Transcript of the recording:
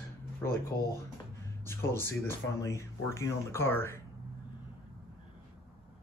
Really cool. It's cool to see this finally working on the car.